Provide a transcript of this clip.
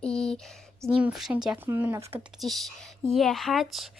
I z nim wszędzie, jak mamy na przykład gdzieś jechać.